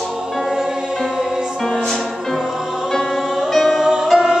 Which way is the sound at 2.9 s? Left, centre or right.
Centre.